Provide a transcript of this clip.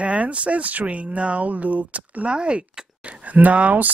Hands and string now looked like. Now.